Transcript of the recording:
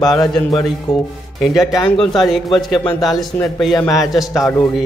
12 जनवरी को India time के अनुसार 1:45 पर यह मैच स्टार्ट होगी।